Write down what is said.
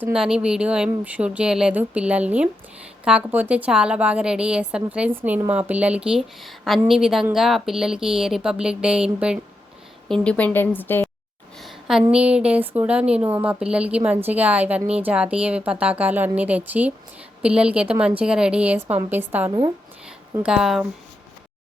ఉందని వీడియో ఏం షూట్ చేయలేదు పిల్లల్ని. కాకపోతే చాలా బాగా రెడీ చేస్తాను ఫ్రెండ్స్ నేను మా పిల్లలకి అన్ని విధంగా. పిల్లలకి republic day, independence day, అన్ని డేస్ కూడా నేను మా పిల్లలకి మంచిగా ఇవన్నీ జాతీయ పతాకాలు అన్నీ తెచ్చి పిల్లలకి అయితే మంచిగా రెడీ చేసి పంపిస్తాను. ఇంకా.